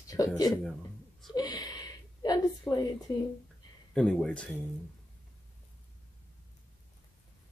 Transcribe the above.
Joking. I'm just playing, team. Anyway, team.